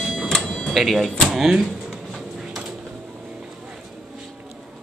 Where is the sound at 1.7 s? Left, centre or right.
Centre.